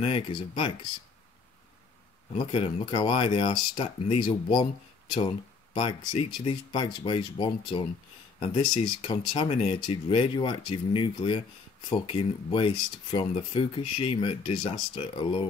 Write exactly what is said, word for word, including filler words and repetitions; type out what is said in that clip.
Acres of bags. And look at them, look how high they are stacked. And these are one ton bags. Each of these bags weighs one ton. And this is contaminated radioactive nuclear fucking waste from the Fukushima disaster alone.